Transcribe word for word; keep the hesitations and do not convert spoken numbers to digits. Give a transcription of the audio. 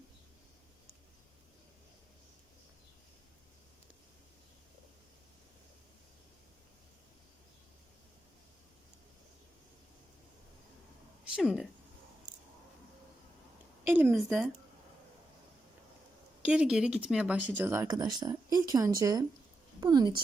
Şimdi elimizde geri geri gitmeye başlayacağız arkadaşlar. İlk önce bunun için